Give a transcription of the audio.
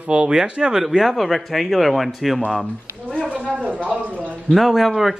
We actually have a rectangular one too, Mom. No, we have another round one. No, we have a